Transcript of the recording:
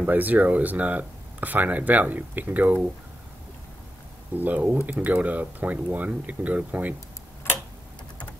By 0 is not a finite value. It can go low, it can go to 0.1, it can go to